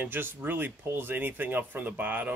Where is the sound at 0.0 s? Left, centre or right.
Right.